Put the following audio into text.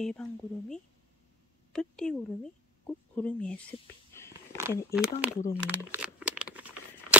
일반 구름이, 뿌띠 구름이, 구름이 SP. 얘는 일반 구름이.